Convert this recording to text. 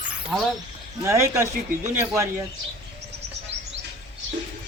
હવે. નહીં કશું કીધું ને એકવાર યાર.